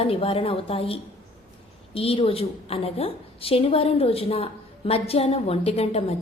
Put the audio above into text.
నివారణ అవుతాయి. ఈరోజు అనగా శనివారం రోజున మధ్యాహ్నం 1 గంట.